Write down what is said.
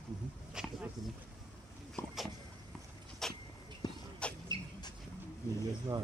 Не знаю.